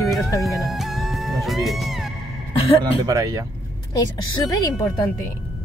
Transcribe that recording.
Suscribiros a mi canal. No os olvidéis. Es importante para ella. Es súper importante.